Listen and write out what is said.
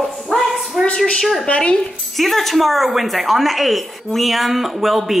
Rex, where's your shirt, buddy? It's either tomorrow or Wednesday. On the 8th, Liam will be